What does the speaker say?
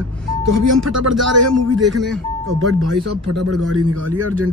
तो अभी हम फटाफट जा रहे हैं मूवी देखने। और बट भाई साहब फटाफट गाड़ी निकाली अर्जेंट।